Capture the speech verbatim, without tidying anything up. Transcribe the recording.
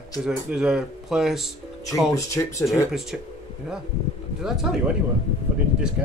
There's a there's a place called Cheapest chips in it. Cheapest Chip. Yeah. Did I tell you anyway? Or did you just get?